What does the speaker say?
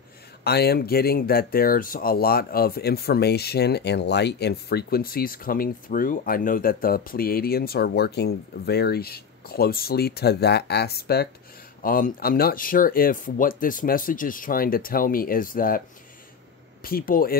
I am getting that there's a lot of information and light and frequencies coming through. I know that the Pleiadeans are working very closely to that aspect. I'm not sure if what this message is trying to tell me is that people